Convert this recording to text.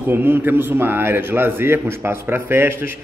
Comum, temos uma área de lazer com espaço para festas.